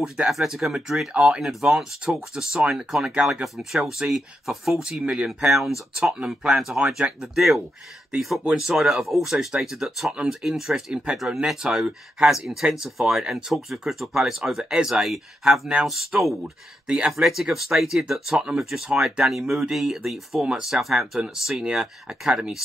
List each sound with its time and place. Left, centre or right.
0.3 s speech: centre
4.8 s speech: centre
5.5 s speech: centre
8.1 s speech: centre
16.1 s speech: right